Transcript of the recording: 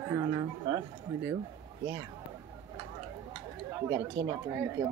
I don't know. Huh? We do? Yeah. We got a tent out there in the field.